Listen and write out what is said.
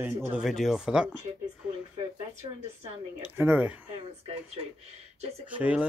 Other video for that. Anyway, see you later.